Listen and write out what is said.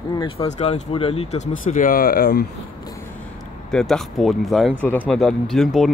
Ich weiß gar nicht, wo der liegt. Das müsste der Dachboden sein, sodass man da den Dielenboden